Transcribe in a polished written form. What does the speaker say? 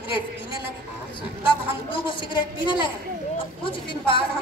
Cigarette पीने लगे। तब हम दो गो सिगरेट पीने लगे तो कुछ दिन बाद हम।